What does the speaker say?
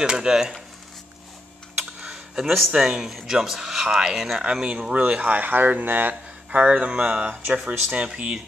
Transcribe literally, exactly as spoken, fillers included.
The other day, and this thing jumps high, and I mean really high, higher than that, higher than uh, Jeffrey's Stampede.